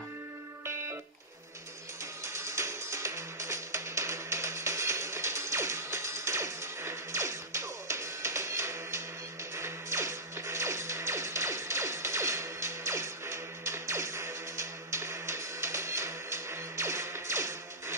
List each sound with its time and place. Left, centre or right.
2.2 s music: right